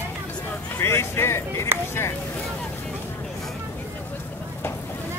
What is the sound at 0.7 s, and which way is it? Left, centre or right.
Speech, left.